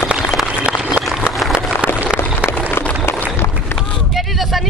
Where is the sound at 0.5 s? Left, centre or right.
Right.